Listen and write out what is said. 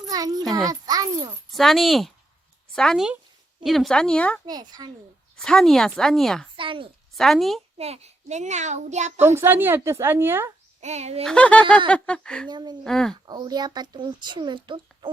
아니라 싸니요. 싸니. 싸니? 이름 싸니야? 네, 산이. 산이야, 싸니야. 싸니. 싸니? 네, 맨날 우리 아빠. 똥 싸니 할 때 싸니야? 네, 왜냐면 응. 우리 아빠 똥 치면 또.